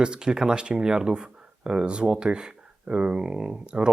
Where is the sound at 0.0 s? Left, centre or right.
Centre.